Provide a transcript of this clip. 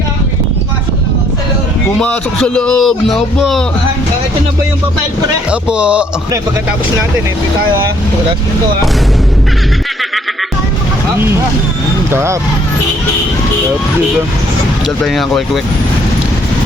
Pumasok sa loob, na po. Ito na ba yung papel, pre? Apo. Pre, pagkatapos natin, eh, tayo ha. Pagkatapos nito ha. Sarap. Sarap dito. Dahil pahinga kwek-kwek.